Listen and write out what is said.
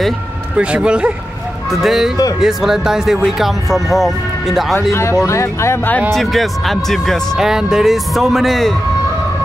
Principal. Today is Valentine's Day. We come from home in the early in the morning. I am chief guest. I'm chief guest. And there is so many.